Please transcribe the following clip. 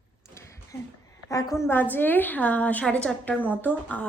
হ্যাঁ, এখন বাজে 4:30টার মতো।